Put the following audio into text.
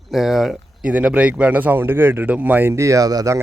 ഇതിന്റെ break പാഡിന്റെ sound കേട്ടിട്ട് mind ചെയ്യാതെ അതങ്ങനെ.